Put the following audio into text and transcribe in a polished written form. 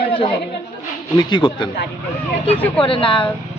কিছু হয়নি। উনি কি করতেন? কিছু করে না।